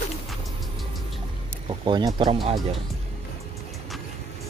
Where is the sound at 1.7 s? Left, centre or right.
Centre.